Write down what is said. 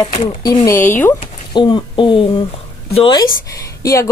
E meio, 1, 1, 2, e agora.